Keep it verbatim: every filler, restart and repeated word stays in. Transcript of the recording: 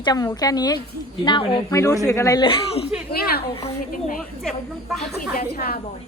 จมูกแค่นี้ หน้าอกไม่รู้สึกอะไรเลย อุ้ยหน้าอกเขาเฮ็ดยังไง เจ็บน้ำตา เขาฉีดยาชาบอก